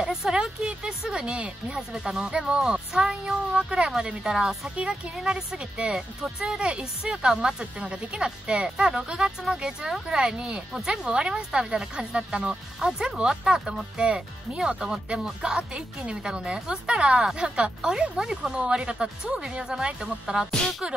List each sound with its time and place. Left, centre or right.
0.0 s speech: centre
4.6 s speech: right
15.5 s speech: centre